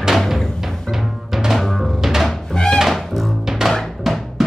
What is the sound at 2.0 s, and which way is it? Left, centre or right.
Music, centre.